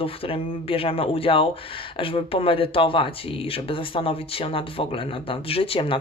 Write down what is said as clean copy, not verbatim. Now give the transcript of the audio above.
W którym bierzemy udział, żeby pomedytować i żeby zastanowić się nad w ogóle, nad życiem, nad